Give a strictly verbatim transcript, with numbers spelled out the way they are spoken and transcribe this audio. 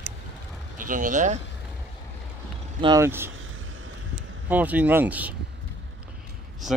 It's over there. Now it's fourteen months.